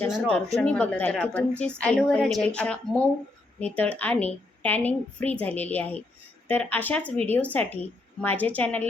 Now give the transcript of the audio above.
नंतर तुम्ही बघताल की तुमची skin aloe vera gel पहिल्यापेक्षा मऊ, नितळ आणि टॅनिंग फ्री झालेली आहे. तर अशाच व्हिडिओसाठी माझ्या चॅनलला.